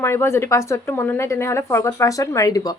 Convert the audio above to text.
মাৰিব। যদি পাছৱৰ্ডটো মনত নাই, তেনেহ'লে ফৰগট পাছৱৰ্ড মাৰি দিব।